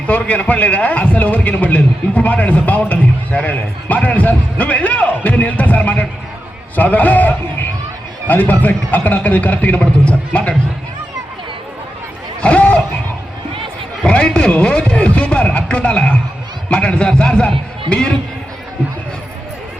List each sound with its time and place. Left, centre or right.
0.1 s a man's voice: left
12.4 s a sound: left
14.1 s a man's voice: centre